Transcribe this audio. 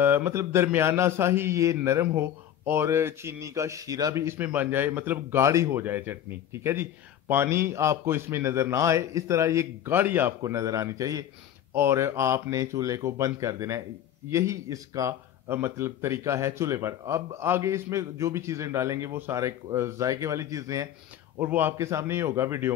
मतलब दरमियाना सा ही ये नरम हो और चीनी का शीरा भी इसमें बन जाए, मतलब गाढ़ी हो जाए चटनी, ठीक है जी। पानी आपको इसमें नज़र ना आए, इस तरह ये गाढ़ी आपको नज़र आनी चाहिए और आपने चूल्हे को बंद कर देना है। यही इसका मतलब तरीका है चूल्हे पर। अब आगे इसमें जो भी चीज़ें डालेंगे वो सारे जायके वाली चीज़ें हैं और वो आपके सामने ही होगा वीडियो।